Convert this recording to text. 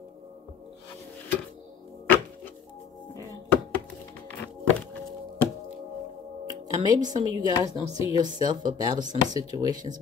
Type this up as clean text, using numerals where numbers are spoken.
And maybe some of you guys don't see yourself up out of some situations.